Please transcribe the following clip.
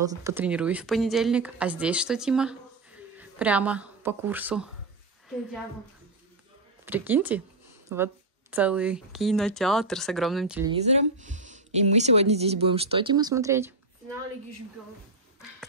Тут потренируюсь в понедельник. А здесь что, Тима? Прямо по курсу. Кинотеатр. Прикиньте, вот целый кинотеатр с огромным телевизором. И мы сегодня здесь будем что, Тима, смотреть? Финал Лиги Чемпионов.